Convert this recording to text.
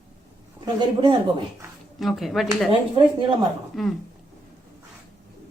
அப்புறம் கறிப்பொடி தான் இருக்குமே. ஓகே, பட் இல்லை. ஃப்ரெஞ்ச் ஃப்ரைஸ் நீளமாக இருக்கணும். ம்.